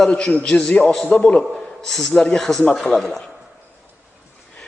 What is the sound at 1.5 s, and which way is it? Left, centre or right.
A man's voice, centre.